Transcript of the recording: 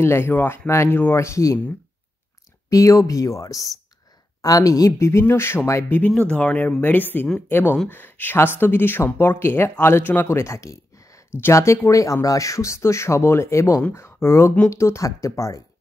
বিসমিল্লাহির রহমানির রহিম। প্রিয় ভিউয়ার্স, আমি বিভিন্ন সময় বিভিন্ন ধরনের মেডিসিন এবং স্বাস্থ্যবিধি সম্পর্কে আলোচনা করে থাকি, যাতে করে আমরা সুস্থ, সবল এবং রোগমুক্ত থাকতে পারি।